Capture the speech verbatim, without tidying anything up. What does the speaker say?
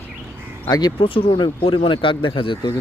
আগে প্রচুর পরিমাণে কাক দেখা যেত।